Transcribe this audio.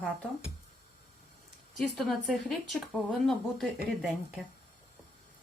Тісто на цей хлібчик повинно бути ріденьке.